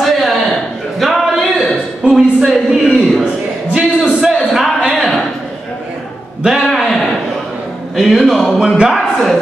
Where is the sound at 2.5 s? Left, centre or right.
Centre.